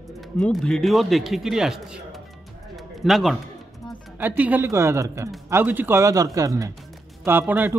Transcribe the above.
ମୁଁ ଭିଡ଼ିଓ ଦେଖିକିରି ଆସିଛି ନା କ'ଣ? ହଁ ସାର୍। ଏତିକି ଖାଲି କହିବା ଦରକାର, ଆଉ କିଛି କହିବା ଦରକାର ନାହିଁ। ତ ଆପଣ ଏଠୁ।